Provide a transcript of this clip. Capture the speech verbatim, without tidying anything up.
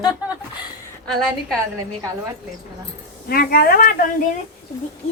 అలాని కాదులే, మీకు అలవాటు లేదు కదా. నాకు అలవాటు ఉంది. ఇది.